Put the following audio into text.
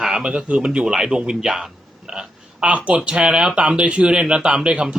หามันก็คือมันอยู่หลายดวงวิญญาณนะกดแชร์แล้วตามด้วยชื่อเล่นและตามด้วยคำ